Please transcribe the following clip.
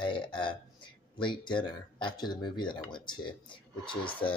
A late dinner after the movie that I went to, which is the